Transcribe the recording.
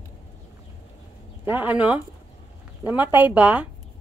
Na ano? Namatay ba?